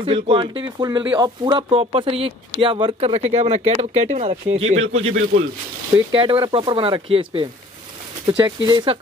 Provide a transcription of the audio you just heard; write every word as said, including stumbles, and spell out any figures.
बिल्कुल क्वांटिटी भी फुल मिल रही है और पूरा प्रॉपर सर ये क्या वर्क कर रखे, क्या बना कैट कैट बना रखी है जी बिल्कुल जी बिल्कुल। तो ये कैट वगैरह प्रॉपर बना रखी है इस पे, तो चेक कीजिए इसका।